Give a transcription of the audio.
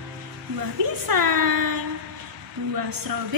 Buah pisang, buah stroberi.